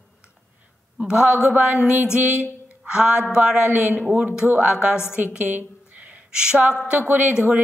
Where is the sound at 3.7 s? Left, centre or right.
Right.